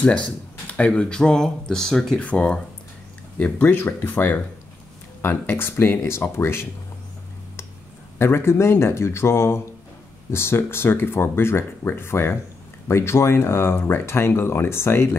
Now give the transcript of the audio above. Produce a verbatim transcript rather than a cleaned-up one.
Lesson, I will draw the circuit for a bridge rectifier and explain its operation. I recommend that you draw the cir- circuit for a bridge rec- rectifier by drawing a rectangle on its side.